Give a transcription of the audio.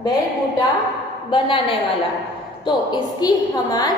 Bell बूटा बनाने वाला। तो इसकी हम आज